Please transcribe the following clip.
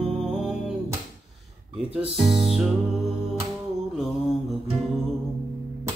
It was so long ago.